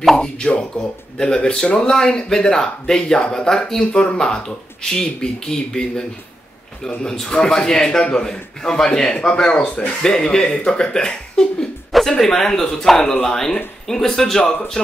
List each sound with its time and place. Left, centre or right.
0.2 s a man's voice: centre
11.9 s a man's voice: centre